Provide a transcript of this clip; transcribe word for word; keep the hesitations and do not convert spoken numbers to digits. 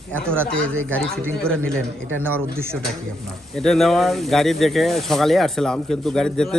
এত রাতে যে গাড়ি ফিটিং করে নিলেন, এটা নেওয়ার উদ্দেশ্যটা কি আপনার? এটা নেওয়ার গাড়ি দেখে সকালে আসছিলাম, কিন্তু গাড়ি যেতে।